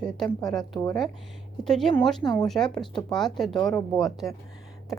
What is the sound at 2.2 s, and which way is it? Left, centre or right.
Speech, centre.